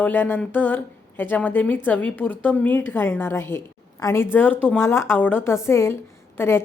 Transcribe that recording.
हलवल्यानंतर ह्याच्यामध्ये मी चवीपुरतं मीठ घालणार आहे आणि जर तुम्हाला आवडत असेल तर.